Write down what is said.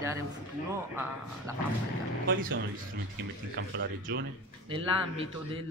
Dare un futuro alla fabbrica. Quali sono gli strumenti che mette in campo la Regione? Nell'ambito del